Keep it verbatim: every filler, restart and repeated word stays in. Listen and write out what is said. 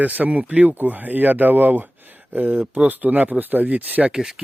Саму плівку я давав е, просто-напросто від всяких.